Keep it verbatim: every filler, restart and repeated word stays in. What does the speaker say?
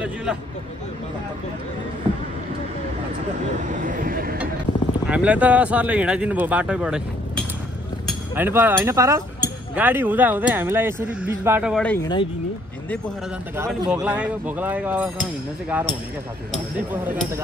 हामीलाई त सरले हिँडाइदिनु भयो बाटोबाटै, होइन पा होइन पारस? गाडी हुँदा हुँदै हामीलाई यसरी बिच बाटोबाटै हिँडाइदिने। हिँड्दै पोखरा जान त गाह्रो, भोक लागेको भोक लागेको अवस्थामा हिँड्न चाहिँ गाह्रो हुने क्या साथीहरू। हिँड्दै पोखरा जान त।